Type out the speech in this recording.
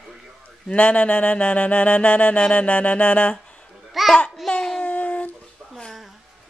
Na na na na na na na na na na na na na na na. Batman.